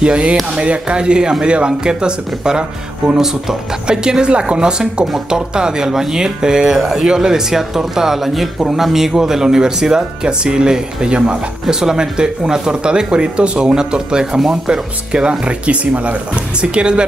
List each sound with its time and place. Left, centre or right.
0.0 s speech: right
11.6 s speech: centre